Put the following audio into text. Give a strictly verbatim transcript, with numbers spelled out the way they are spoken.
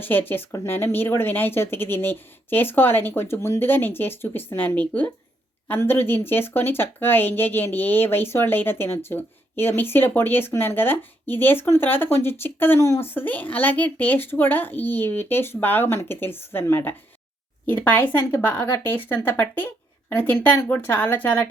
Share చేసుకుంటున్నాను. మీరు కూడా వినాయక చవితికి దీన్ని చేసుకోవాలని కొంచెం ముందుగా నేను చేసి చూపిస్తున్నాను మీకు. అందరూ దీన్ని చేసుకొని చక్కగా ఎంజాయ్ చేయండి. ఏ వయసు వాళ్ళు అయినా తినొచ్చు. ఇది మిక్సీలో పొడి చేసుకున్నాను కదా, ఇది వేసుకున్న తర్వాత కొంచెం చిక్కదనం వస్తుంది. అలాగే టేస్ట్ కూడా ఈ టేస్ట్ బాగా మనకి తెలుస్తుంది అనమాట. ఇది పాయసానికి బాగా టేస్ట్ అంతా పట్టి మనం తినటానికి కూడా చాలా చాలా.